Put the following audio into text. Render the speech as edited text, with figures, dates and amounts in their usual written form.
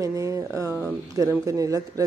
मैंने गरम करने रख।